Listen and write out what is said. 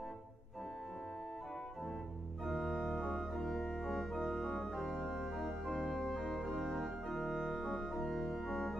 (no speech)